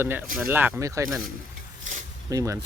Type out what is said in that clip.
นเนี้ยมันรากไม่ค่อยนั่น ไม่เหมือน